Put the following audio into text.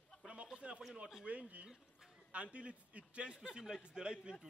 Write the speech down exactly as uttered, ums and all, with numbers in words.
Kuna makosa yanafanywa na watu wengi until it, it tends to seem like it's the right thing to.